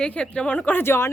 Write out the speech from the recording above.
এই ক্ষেত্রে মনে করো যে অনেক।